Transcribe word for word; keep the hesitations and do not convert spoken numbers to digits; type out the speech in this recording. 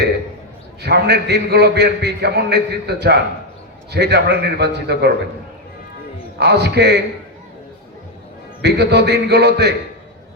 সামনের দিনগুলো বিএনপি কেমন নেতৃত্ব চান, সেটা আপনারা নির্বাচিত করবেন। আজকে বিগত দিনগুলোতে।